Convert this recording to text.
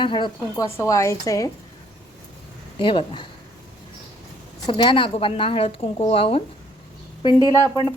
हळद कुंकू असं वाहायचं आहे. हे बघा, सगळ्या नागोबांना हळद कुंकू वाहून पिंडीला आपण.